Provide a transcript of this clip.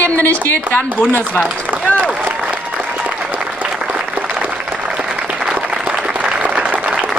Ebene nicht geht, dann bundesweit.